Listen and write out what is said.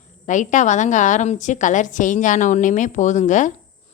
லைட்டாக வதங்க ஆரம்பித்து கலர் சேஞ்ச் ஆன உடனேமே போதுங்க.